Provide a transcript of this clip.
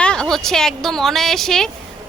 হচ্ছে একদম অনায়াসে।